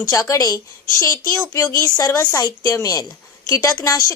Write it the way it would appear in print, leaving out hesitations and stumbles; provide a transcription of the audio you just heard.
आमच्याकडे शेती उपयोगी सर्व साहित्य मिळेल. कीटकनाशक.